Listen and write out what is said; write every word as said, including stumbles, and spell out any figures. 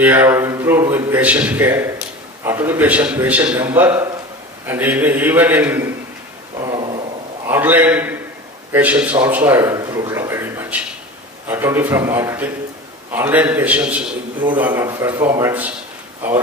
We have improved with patient care, not only patient, patient number, and even, even in uh, online patients also have improved very much. Not only from marketing, online patients improved on our performance. Our